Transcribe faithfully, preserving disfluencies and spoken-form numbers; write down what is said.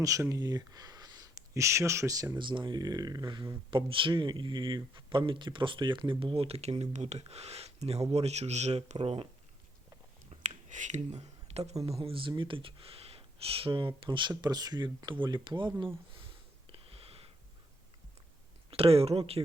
І, і ще щось, я не знаю, P U B G, і пам'яті просто як не було, так і не буде. Не говорячи вже про фільми. Так ви могли замітити, що планшет працює доволі плавно. Три роки.